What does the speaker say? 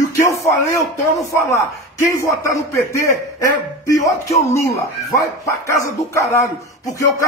E o que eu falei, eu torno a falar. Quem votar no PT é pior que o Lula. Vai pra casa do caralho. Porque o